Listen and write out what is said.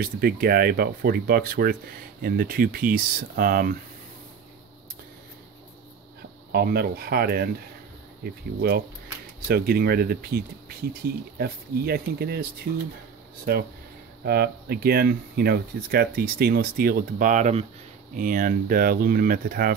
The big guy, about 40 bucks worth, and the two-piece all metal hot end, if you will. So getting rid of the PTFE, I think it is, tube. So again, you know, it's got the stainless steel at the bottom and aluminum at the top.